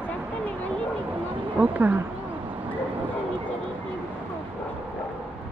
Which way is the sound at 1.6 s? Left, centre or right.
Right.